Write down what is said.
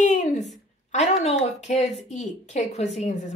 I don't know if kids eat Kid Cuisines as